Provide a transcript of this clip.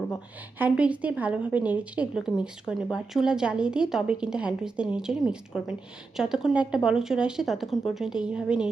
Hand weeks দিয়ে ভালোভাবে নেড়েচেড়ে এগুলোকে মিক্সড করে নেবো। আর চুলা জ্বালিয়ে দিয়ে তবে কিন্তু হ্যান্ড উইক্স দিয়ে নেড়েচেড়ে মিক্সড করবেন। যতক্ষণ না একটা বলক চলে আসছে ততক্ষণ পর্যন্ত এইভাবে নেড়ে।